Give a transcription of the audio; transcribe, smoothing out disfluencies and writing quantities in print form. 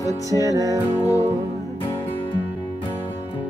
For tin and wood.